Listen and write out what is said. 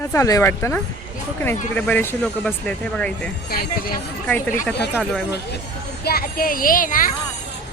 चालू आहे वाटतं ना? हो की नाही? तिकडे बरेचसे लोक बसलेत. हे बघा, इथे काहीतरी कथा चालू आहे बहुतेक. ते ये ना.